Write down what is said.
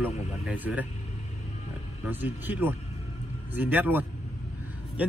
Lông ở bản này dưới đây. Đấy, nó zin khít luôn, zin đét luôn. Nhân.